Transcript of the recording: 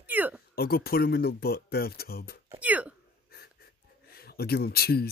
Yeah. I'll go put him in the bathtub. Yeah. I'll give him cheese.